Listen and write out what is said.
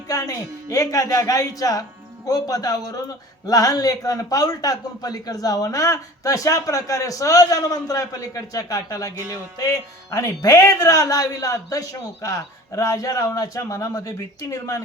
ठिकाणी एखाद्या गाईच्या गोपदावरून लहान लेकरानं पाऊल टाकून पलीकडे जावं ना, तशा प्रकारे सहज हनुमंतराय पलीकडच्या काठाला गेले होते. आणि भेदरा लाविला दशमुखा, राजा रावणाच्या मनामध्ये भीती निर्माण.